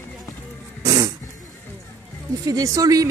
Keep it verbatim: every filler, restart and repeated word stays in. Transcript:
Il fait des sauts lui.